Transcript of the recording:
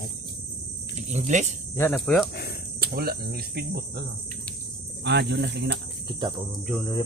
English? Diha nagpuyo. Wala, nag speedboat na lang. Ah, Jonas lagi na. Kita pa mo John.